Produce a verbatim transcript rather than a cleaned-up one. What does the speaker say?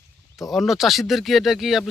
তো অন্য চাষিদের কি এটা কি আপনি?